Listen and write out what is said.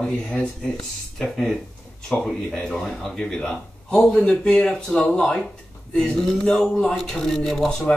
Head. It's definitely a chocolatey head on it, I'll give you that. Holding the beer up to the light, there's no light coming in there whatsoever.